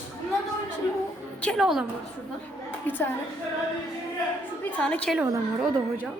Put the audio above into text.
Şimdi bu Keloğlan var şurada. Bir tane. Şu bir tane Keloğlan var. O da hocam.